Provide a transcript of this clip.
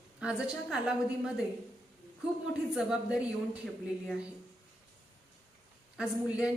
आजच्या कालावधीमध्ये खूप मोठी जबाबदारी येऊन ठेपलेली आहे. आज मूल्यांची.